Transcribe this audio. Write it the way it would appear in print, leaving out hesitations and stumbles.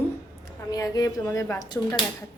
আমি আগে তোমাদের বাথরুমটা দেখাচ্ছি।